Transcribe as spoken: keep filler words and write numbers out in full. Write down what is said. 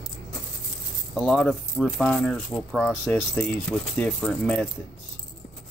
A lot of refiners will process these with different methods.